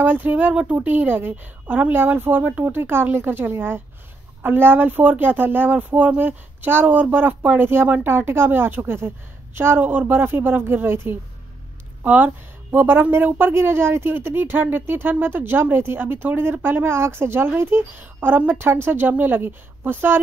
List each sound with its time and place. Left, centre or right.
0.0 s speech: right